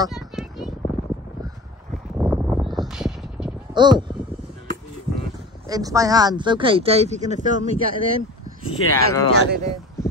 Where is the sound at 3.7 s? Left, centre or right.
Centre.